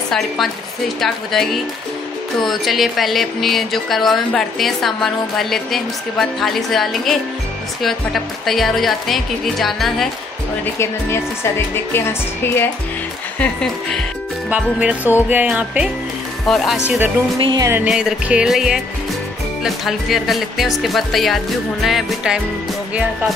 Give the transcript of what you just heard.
5:30 बजे से स्टार्ट हो जाएगी। तो चलिए पहले अपनी जो करवा में भरते हैं सामान वो भर लेते हैं, उसके बाद थाली सजा लेंगे, उसके बाद फटाफट तैयार हो जाते हैं क्योंकि जाना है। और देखिए अनन्या शीशा देख देख के हंस रही है। बाबू मेरा सो गया यहाँ पे और आशी उधर रूम में ही है, अनन्या इधर खेल रही है। मतलब थाली तैयार कर लेते हैं, उसके बाद तैयार भी होना है, अभी टाइम हो गया।